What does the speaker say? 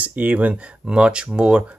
Even much more.